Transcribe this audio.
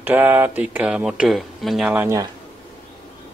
Ada tiga mode menyalanya.